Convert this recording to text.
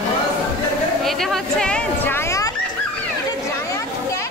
এটা হচ্ছে জায়ান্ট, এটা জায়ান্ট ক্যাট।